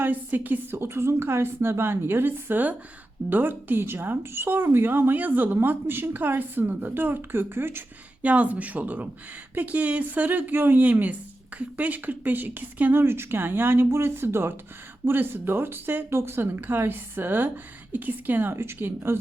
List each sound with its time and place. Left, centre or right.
0.0 s a woman's voice: right
8.2 s a woman's voice: right
18.5 s speech: right